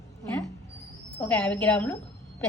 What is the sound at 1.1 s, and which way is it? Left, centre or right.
Speech, centre.